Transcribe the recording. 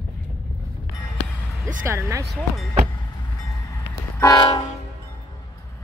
This got a nice horn.